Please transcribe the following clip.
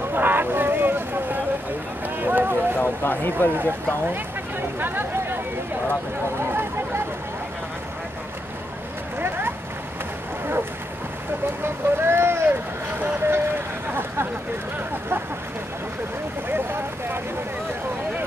देखता हूँ कहीं पर भी देखता हूँ बड़ा कचरा।